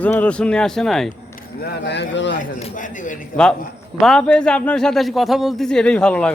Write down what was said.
রসুন নিয়ে আসে নাই? বাপে যে আপনার সাথে এসে কথা বলতেছি এটাই ভালো লাগে।